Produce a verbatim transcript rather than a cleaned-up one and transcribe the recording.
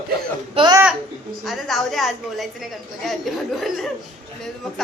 हो, आता जाऊ दे, आज बोलायचं नाही गणपती आले म्हणून. नाही तर मग.